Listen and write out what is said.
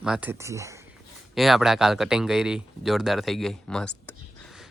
માથેથી. એ આપણે આ કાલ કટિંગ કરી, જોરદાર થઈ ગઈ, મસ્ત.